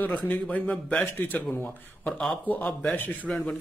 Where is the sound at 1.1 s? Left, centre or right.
Left.